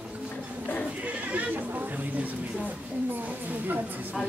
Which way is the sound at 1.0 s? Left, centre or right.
Right.